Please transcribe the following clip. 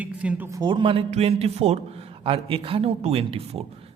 6 into 4 মানে 24, আর এখানেও 24।